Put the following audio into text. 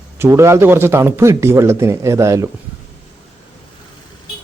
ചൂടുകാലത്ത് കുറച്ച് തണുപ്പ് കിട്ടി വെള്ളത്തിന് ഏതായാലും.